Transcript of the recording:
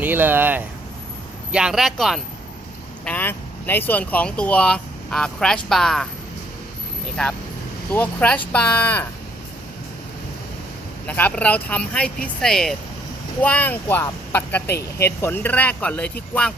นี้เลย อย่างแรกก่อน นะในส่วนของตัว crash bar นี่ครับ ตัว crash bar นะครับเราทำให้พิเศษ กว้างกว่าปกติ เหตุผลแรกก่อนเลยที่กว้าง